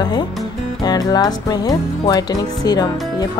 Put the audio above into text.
है। And last में है वाइटनिंग सीरम, ये।